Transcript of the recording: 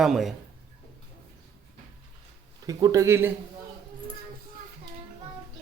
काम आहे. ही कुठं गेले?